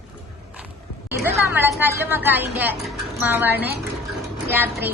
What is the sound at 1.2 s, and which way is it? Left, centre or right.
Speech, centre.